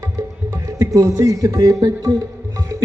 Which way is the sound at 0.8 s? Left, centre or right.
Right.